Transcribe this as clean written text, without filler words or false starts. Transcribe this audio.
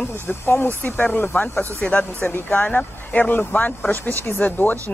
De como o CIP é relevante para a sociedade moçambicana, é relevante para os pesquisadores.